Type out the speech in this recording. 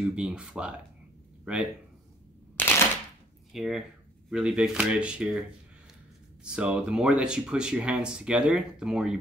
Being flat, right? Here, really big bridge here. So the more that you push your hands together, the more you